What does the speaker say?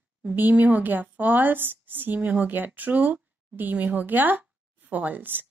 B में हो गया फॉल्स, सी में हो गया ट्रू, डी में हो गया फॉल्स।